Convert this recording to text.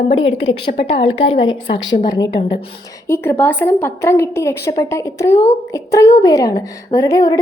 ഉടമ്പടി എടുത്ത് രക്ഷപ്പെട്ട ആൾക്കാർ വരെ സാക്ഷ്യം പറഞ്ഞിട്ടുണ്ട്. ഈ കൃപാസനം പത്രം കിട്ടി രക്ഷപ്പെട്ട എത്രയോ എത്രയോ പേരാണ്. വെറുതെ ഒരു